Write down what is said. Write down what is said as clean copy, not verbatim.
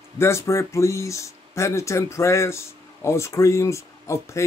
Desperate pleas, penitent prayers, or screams of pain.